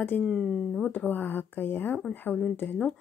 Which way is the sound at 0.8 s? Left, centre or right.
Left.